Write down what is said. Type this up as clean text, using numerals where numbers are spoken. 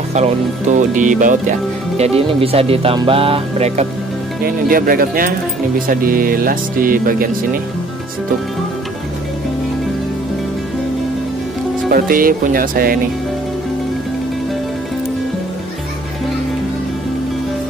Kalau untuk di baut ya. Jadi ini bisa ditambah bracket. Ini dia bracketnya, ini bisa dilas di bagian sini, situ. Seperti punya saya ini.